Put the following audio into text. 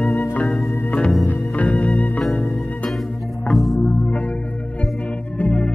(no speech)